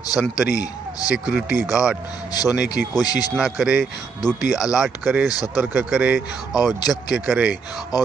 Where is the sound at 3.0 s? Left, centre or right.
Left.